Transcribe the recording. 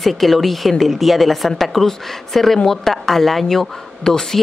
Dice que el origen del Día de la Santa Cruz se remota al año 200.